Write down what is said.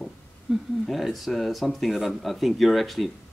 Yeah, it's something that I think you're actually